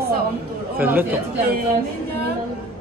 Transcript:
Fel lutuk.